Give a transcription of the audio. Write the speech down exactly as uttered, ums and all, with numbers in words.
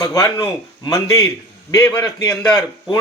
ભગવાનનું મંદિર બે વર્ષની અંદર પૂર્ણ.